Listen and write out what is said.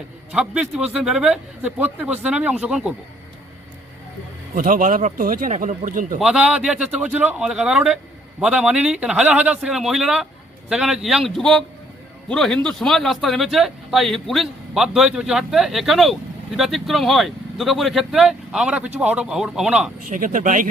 26টি procession বেরোবে, সে প্রত্যেক প্রসেশনে আমি অংশগ্রহণ করব। কোথাও বাধাপ্রাপ্ত হয়েছেন এখনো পর্যন্ত? বাধা দেওয়ার চেষ্টা করেছিল আমাদের গাদা রোডে, বাধা মানিনি। কেন হাজার হাজার সেখানে মহিলারা, সেখানে ইয়াং যুবক, পুরো হিন্দু সমাজ রাস্তা নেমেছে, তাই পুলিশ বাধ্য হয়েছে পিছু হাঁটতে। এখানেও যদি ব্যতিক্রম হয় দুর্গাপুরের ক্ষেত্রে, আমরা পিছু হব না। সেক্ষেত্রে বাইক।